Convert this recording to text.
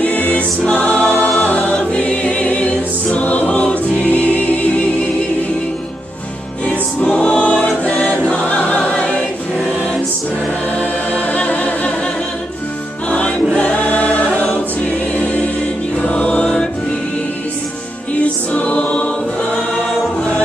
His love is so deep, it's more than I can stand. I melt in your peace, it's overwhelming.